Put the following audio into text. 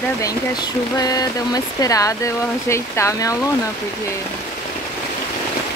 Ainda bem que a chuva deu uma esperada eu ajeitar minha lona, porque...